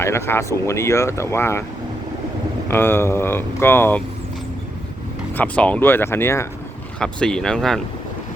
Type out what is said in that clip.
ราคาสูงกว่านี้เยอะ แต่ว่า ก็ ขับ 2 ด้วยแต่คันนี้ขับ 4 นะทุกท่าน